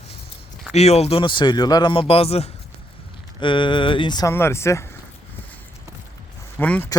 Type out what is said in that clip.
İyi olduğunu söylüyorlar ama bazı insanlar ise bunun